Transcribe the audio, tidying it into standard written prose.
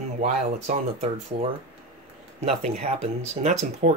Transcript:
While it's on the third floor, nothing happens, and that's important.